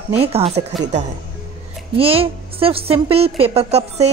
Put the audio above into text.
आपने ये कहाँ से ख़रीदा है। ये सिर्फ simple paper cup से।